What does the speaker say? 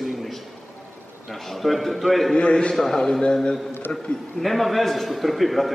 Nije ništa. Znaš, to je Nije isto, ali ne trpi. Nema veze što trpi, brate.